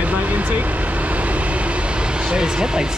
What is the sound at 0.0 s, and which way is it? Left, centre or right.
Vehicle, right.